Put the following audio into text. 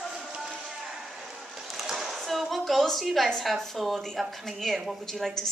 So what goals do you guys have for the upcoming year? What would you like to